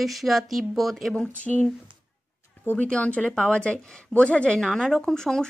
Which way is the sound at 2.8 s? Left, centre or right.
Left.